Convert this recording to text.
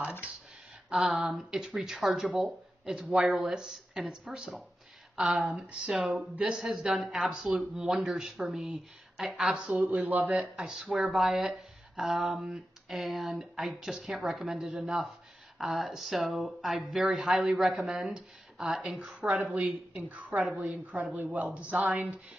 It's rechargeable, it's wireless, and it's versatile. So this has done absolute wonders for me. I absolutely love it. I swear by it. And I just can't recommend it enough. So I very highly recommend. Incredibly, incredibly, incredibly well designed.